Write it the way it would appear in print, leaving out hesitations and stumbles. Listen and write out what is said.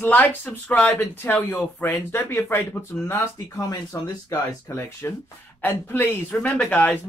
Like, subscribe, and tell your friends. Don't be afraid to put some nasty comments on this guy's collection. And please, remember, guys,